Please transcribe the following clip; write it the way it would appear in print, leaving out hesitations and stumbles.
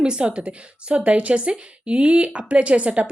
Miss అవుతుంది. So దయచేసి ఈ అప్లై చేసేటప్పుడు.